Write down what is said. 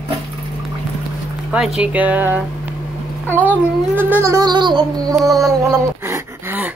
Bye, Chica.